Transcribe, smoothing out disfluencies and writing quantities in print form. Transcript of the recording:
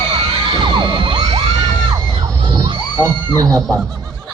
Oh, ni hapan.